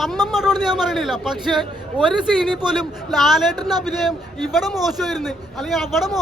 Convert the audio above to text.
അമ്മ പടോട് ഞാൻ പറയണില്ല, പക്ഷെ ഒരു സീനിൽ പോലും ലാലേട്ടന്റെ അഭിനയം ഇവിടെ മോശമായിരുന്നു അല്ലെങ്കിൽ അവിടെ.